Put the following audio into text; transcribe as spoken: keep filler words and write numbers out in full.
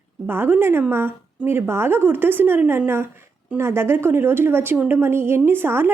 బాగున్నానమ్మా. మీరు బాగా గుర్తొస్తున్నారు నాన్న. నా దగ్గర కొన్ని రోజులు వచ్చి ఉండమని ఎన్నిసార్లు.